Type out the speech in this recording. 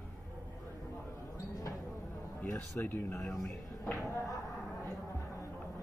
Yes, they do, Naomi.